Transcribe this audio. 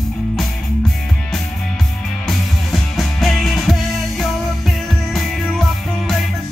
May impair your ability to operate.